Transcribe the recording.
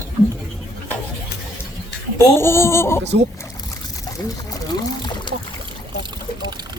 โอ้ กระซุบ